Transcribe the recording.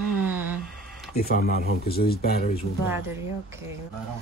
If I'm not home, because these batteries will die. Battery, okay.